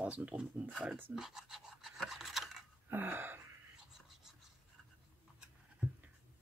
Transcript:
Außen drum rumfalzen.